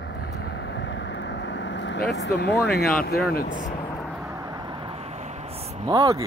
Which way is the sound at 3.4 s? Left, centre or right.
Left.